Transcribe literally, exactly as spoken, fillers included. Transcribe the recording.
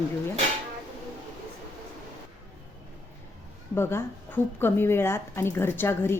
घेऊया. बघा, खूप कमी वेळात आणि घरच्या घरी.